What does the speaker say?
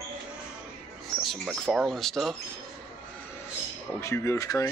Got some McFarlane stuff. Old Hugo's train.